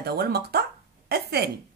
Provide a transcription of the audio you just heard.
هذا هو المقطع الثاني.